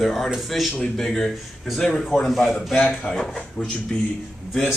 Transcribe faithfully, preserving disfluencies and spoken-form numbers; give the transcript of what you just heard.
They're artificially bigger because they record them by the back height, which would be this.